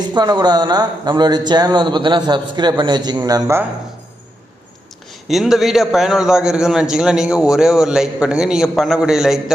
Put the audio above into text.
Miss பண்ணக்கூடாதுன்னா நம்மளுடைய channel வந்து பார்த்தீங்கன்னா சப்ஸ்கிரைப் பண்ணி வச்சுக்கோங்க நண்பா. இந்த வீடியோ பயனுள்ளதாக இருக்குதுன்னு நினச்சிங்களா, நீங்கள் ஒரே ஒரு லைக் பண்ணுங்கள். நீங்கள் பண்ணக்கூடிய லைக் தான்.